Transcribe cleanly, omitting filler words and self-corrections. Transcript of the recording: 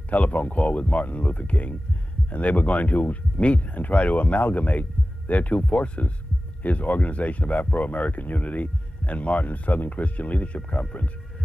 Telephone call with Martin Luther King, and they were going to meet and try to amalgamate their two forces, his Organization of Afro-American Unity and Martin's Southern Christian Leadership Conference.